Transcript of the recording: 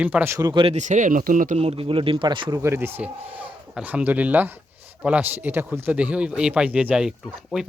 ডিম পাড়া শুরু করে দিছে রে, নতুন নতুন মুরগিগুলো ডিম পাড়া শুরু করে দিছে আলহামদুলিল্লাহ। পলাশ এটা খুলতে দেখি, ওই এই পাশ দিয়ে যাই একটু, ওই।